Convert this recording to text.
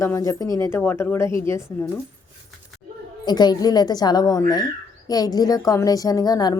అని చెప్పి నేనైతే వాటర్ కూడా హీట్ చేస్తున్నాను. ఇక ఇడ్లీలు అయితే చాలా బాగున్నాయి. ఇక ఇడ్లీలో కాంబినేషన్గా నార్మల్.